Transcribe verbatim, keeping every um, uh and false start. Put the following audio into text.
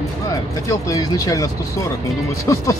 Не знаю. Хотел-то изначально сто сорок, но думаю, сто.